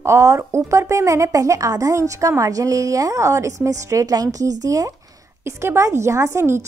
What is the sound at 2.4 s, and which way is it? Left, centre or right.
A woman's voice, right.